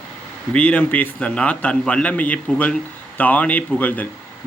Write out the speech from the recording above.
வீரம் பேசுதல்னா தன் வல்லமையை தானே புகழ்தல்.